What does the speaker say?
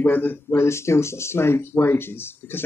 Where there's still slave wages, because